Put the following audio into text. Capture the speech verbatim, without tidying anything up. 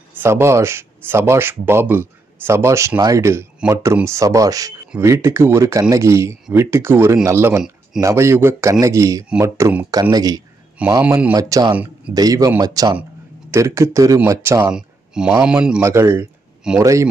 சபாஷ், சபாஷ் பாபு, சபாஷ் நாயுடு மற்றும் சபாஷ், வீட்டுக்கு ஒரு கண்ணகி, வீட்டுக்கு ஒரு நல்லவன், நவயுக கண்ணகி மற்றும் கண்ணகி, மாமன் மச்சான், தெய்வ மச்சான், தெற்கு தெரு மச்சான், மாமன் மகள், முறை.